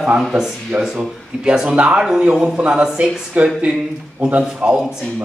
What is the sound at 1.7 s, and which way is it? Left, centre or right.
Speech, right.